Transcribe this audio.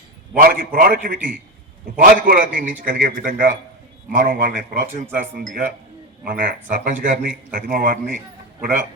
వాళ్ళకి ప్రొడక్టివిటీ, ఉపాధి కూడా దీని నుంచి కలిగే విధంగా మనం వాళ్ళని ప్రోత్సహించాల్సిందిగా మన సర్పంచ్ గారిని, తదిమ వారిని కూడా.